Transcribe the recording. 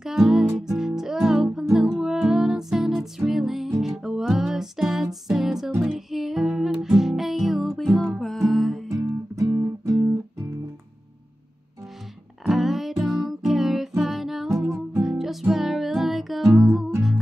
Skies to open the world and send it thrilling. A voice that says I'll be here and you'll be alright. I don't care if I know just where will I go.